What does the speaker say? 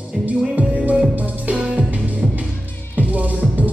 And you ain't really worth my time. You all in the